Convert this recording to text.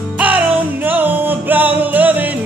I don't know about loving.